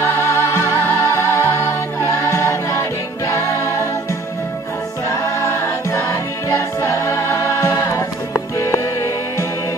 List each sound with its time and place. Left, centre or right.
0.0 s music: left
5.3 s choir: left
8.5 s music: left